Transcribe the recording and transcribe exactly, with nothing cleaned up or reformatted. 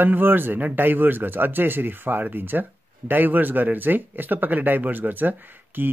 Converge होइन, diverge गर्छ। अझै यसरी फारिदिन्छ। डाइभर्ज गरेर चाहिँ यस्तो प्रकारले डाइभर्ज गर्छ कि।